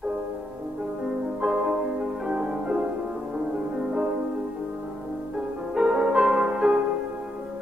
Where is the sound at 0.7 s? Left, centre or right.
Centre.